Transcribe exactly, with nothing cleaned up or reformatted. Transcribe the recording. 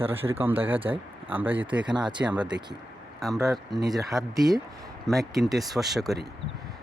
সরাসরি কম দেখা যায়, আমরা যেহেতু এখানে আছি আমরা দেখি, আমরা নিজের হাত দিয়ে মেঘ কিন্তু স্পর্শ করি।